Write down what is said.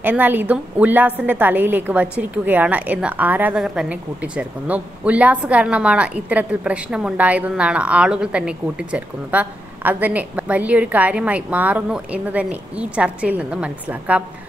എന്നാൽ ഇതും ഉല്ലാസിന്റെ തലയിലേക്ക് വച്ചിരിക്കുകയാണ് എന്ന് ആരാധകർ തന്നെ കൂട്ടിച്ചേർക്കുന്നു. ഉല്ലാസ് കാരണമാണ് ഇത്തരത്തിൽ പ്രശ്നമുണ്ടായതെന്നാണ് ആളുകൾ തന്നെ കൂട്ടിച്ചേർക്കുന്നത്. അത് തന്നെ വലിയൊരു കാര്യമായി മാറുന്നു എന്ന് തന്നെ ഈ ചർച്ചയിൽ നിന്ന് മനസ്സിലാക്കാം.